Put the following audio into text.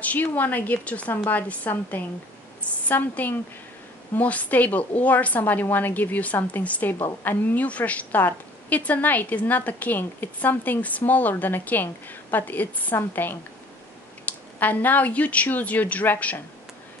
You want to give to somebody something more stable, or somebody want to give you something stable, a new fresh start. It's a knight, it's not a king. It's something smaller than a king, but it's something. And now you choose your direction.